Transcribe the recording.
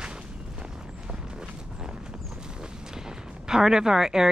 Part of our